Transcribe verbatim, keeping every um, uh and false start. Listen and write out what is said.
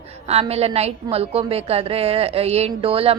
ಆಮೇಲೆ ನೈಟ್ ಮಲ್ಕೊಬೇಕಾದ್ರೆ ಏನು ಡೋಲಾ.